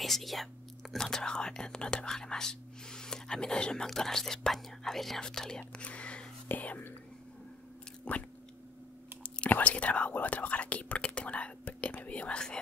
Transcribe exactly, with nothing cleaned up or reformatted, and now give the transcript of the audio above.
Y ya no trabajo, no trabajaré más. Al menos en McDonald's de España. A ver, en Australia. Eh, bueno, igual sí que trabajo, vuelvo a trabajar aquí porque tengo una, me pidió una.